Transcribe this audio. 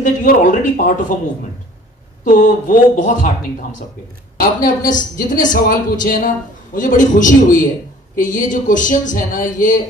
That you are already part of a movement. तो वो बहुत हार्टनिंग था हम सबके लिए। आपने अपने जितने सवाल पूछे हैं ना, मुझे बड़ी खुशी हुई है कि ये जो क्वेश्चंस हैं ना, ये।